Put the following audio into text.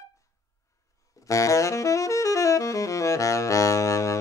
(no speech)